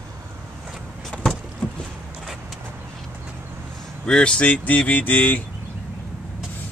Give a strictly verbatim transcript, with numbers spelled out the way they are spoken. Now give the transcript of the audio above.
Rear seat D V D.